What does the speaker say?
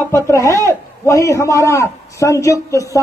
पत्र है, वही हमारा संयुक्त।